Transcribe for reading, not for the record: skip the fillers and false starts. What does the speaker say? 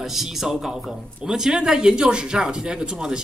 吸收高峰。我们前面在研究史上有提到一个重要的。